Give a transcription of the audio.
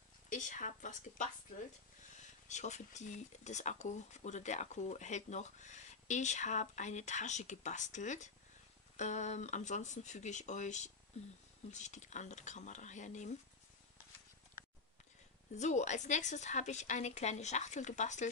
Ich habe was gebastelt. Ich hoffe, das Akku oder der Akku hält noch. Ich habe eine Tasche gebastelt. Ansonsten füge ich euch, muss ich die andere Kamera hernehmen. So, als nächstes habe ich eine kleine Schachtel gebastelt.